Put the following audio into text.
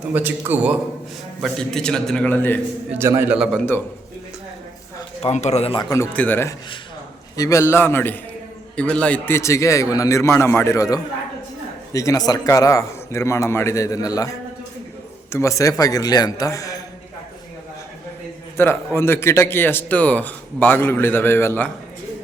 ತುಂಬ ಚಿಕ್ಕವು, ಬಟ್ ಇತ್ತೀಚಿನ ದಿನಗಳಲ್ಲಿ ಜನ ಇಲ್ಲೆಲ್ಲ ಬಂದು ಪಾಂಪರ್ ಅದೆಲ್ಲ ಹಾಕೊಂಡು ಹೋಗ್ತಿದ್ದಾರೆ. ಇವೆಲ್ಲ ನೋಡಿ, ಇವೆಲ್ಲ ಇತ್ತೀಚೆಗೆ ಇವನ್ನ ನಿರ್ಮಾಣ ಮಾಡಿರೋದು. ಈಗಿನ ಸರ್ಕಾರ ನಿರ್ಮಾಣ ಮಾಡಿದೆ ಇದನ್ನೆಲ್ಲ, ತುಂಬ ಸೇಫಾಗಿರಲಿ ಅಂತ. ಈ ಥರ ಒಂದು ಕಿಟಕಿಯಷ್ಟು ಬಾಗಿಲುಗಳಿದ್ದಾವೆ ಇವೆಲ್ಲ.